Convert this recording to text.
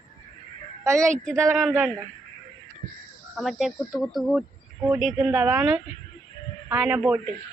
Light തിളങ്ങുന്നുണ്ടോ? ആ മറ്റേ കുത്തു കുത്തു കൂടിയിരിക്കുന്നത് അതാണ് ആന ബോട്ട്.